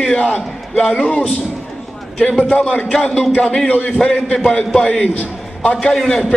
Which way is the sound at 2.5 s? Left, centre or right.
Left.